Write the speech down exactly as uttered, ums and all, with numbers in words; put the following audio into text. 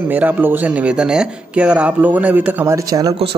मेरा आप लोगों से निवेदन है कि अगर आप लोगों ने अभी तक हमारे चैनल को।